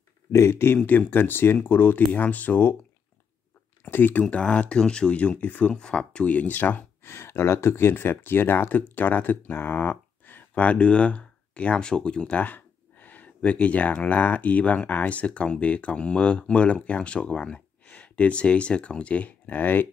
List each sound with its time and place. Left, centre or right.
0.3 s speech: left
3.8 s speech: left
5.7 s speech: centre; by 7.1 s left
7.1 s speech: left